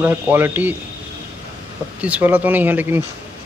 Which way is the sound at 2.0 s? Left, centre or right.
Centre.